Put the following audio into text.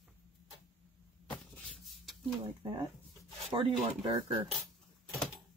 You like that? Or do you want darker?